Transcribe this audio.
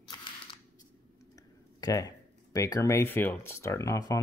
Okay, Baker Mayfield starting off on